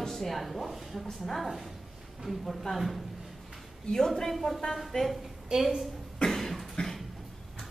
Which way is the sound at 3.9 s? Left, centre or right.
Centre.